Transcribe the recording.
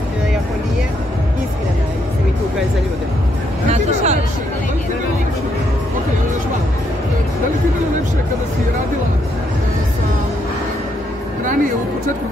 I ako nije, iskrena je, mislim, i tuka je za ljude. Nataša, Ok, još malo. Da li ti je bilo lepše kada si radila sa ranije u početku?